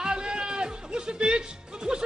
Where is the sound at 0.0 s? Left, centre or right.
Right.